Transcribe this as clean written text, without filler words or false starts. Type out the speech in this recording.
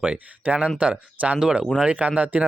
त्यानंतर चांदवड उन्हाळी कांदा 3.